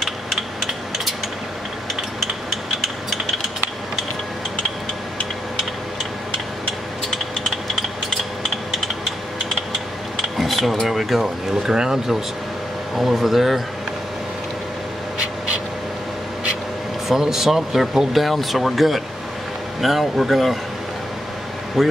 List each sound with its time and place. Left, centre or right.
0.6 s a sound: centre
10.1 s a sound: centre
11.2 s speech: centre
12.9 s speech: centre
17.1 s speech: centre
21.8 s speech: centre